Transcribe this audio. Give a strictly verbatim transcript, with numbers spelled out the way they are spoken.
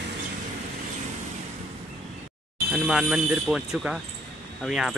हनुमान मंदिर पहुंच चुका। अब यहाँ पे।